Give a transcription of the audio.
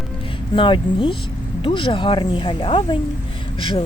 На одній дуже гарній галявині жила.